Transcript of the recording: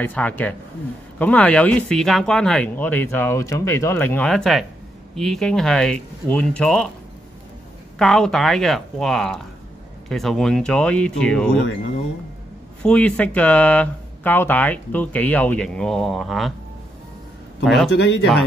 拆嘅。咁啊，由於時間關係，我哋就準備咗另外一隻已經係換咗膠帶嘅，哇！其實換咗呢條都好有型啊都。灰色嘅膠帶都幾有型喎嚇。同埋最緊要呢隻係。